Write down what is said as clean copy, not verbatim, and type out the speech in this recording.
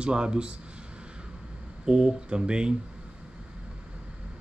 Lábios. O também.